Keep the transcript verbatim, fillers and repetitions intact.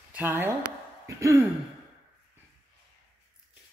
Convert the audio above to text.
Tile.